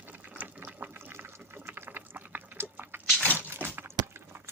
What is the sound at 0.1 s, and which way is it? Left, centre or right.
Sewing machine, right.